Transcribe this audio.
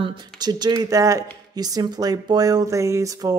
To do that, you simply boil these for